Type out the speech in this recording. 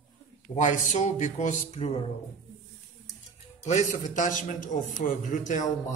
Why so? Because plural. Place of attachment of gluteal.